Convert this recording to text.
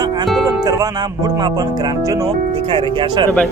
આંદોલન કરવાના મૂડમાં પણ ગ્રામજનો દેખાઈ રહ્યા છે.